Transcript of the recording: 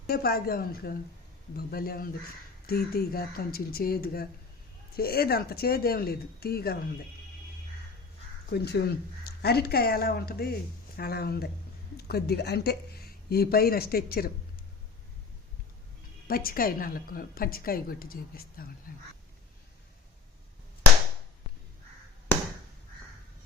పాగామనుకో భలే ఉంది, తీయగా కొంచెం చేదుగా, చేదు అంత చేదేం లేదు, తీయగా ఉంది. కొంచెం అరటికాయ ఎలా ఉంటుంది అలా ఉంది కొద్దిగా. అంటే ఈ పైన స్ట్రక్చరు పచ్చికాయ నల్ల పచ్చికాయ కొట్టి చూపిస్తా ఉన్నాను.